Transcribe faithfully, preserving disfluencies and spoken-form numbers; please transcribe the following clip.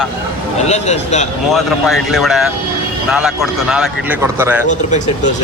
ಎಲ್ಲ ಸಸ್ತ. ಮೂವತ್ತು ರೂಪಾಯಿ ಇಡ್ಲಿ ವಡೆ, ನಾಲ್ಕು ಕೊಡ್ತಾರೆ, ನಾಲ್ಕು ಇಡ್ಲಿ ಕೊಡ್ತಾರೆ. ಮೂವತ್ತು ರೂಪಾಯಿಗೆ ಸೆಟ್ ದೋಸೆ.